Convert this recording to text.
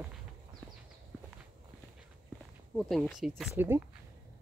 Вот они, все эти следы.